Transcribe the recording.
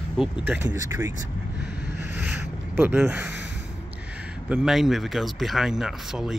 Oh, the decking just creaked. But the main river goes behind that folly.